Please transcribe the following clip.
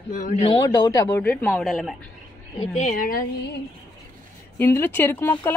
No doubt about it, మామిడలమే. అయితే ఏడాది ఇందులో చెరుకు మొక్కలు.